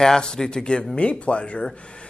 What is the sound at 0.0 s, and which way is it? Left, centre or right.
A man's voice, centre.